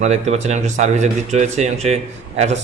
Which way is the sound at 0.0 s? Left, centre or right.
Right.